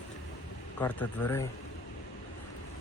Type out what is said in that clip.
Карта дверей.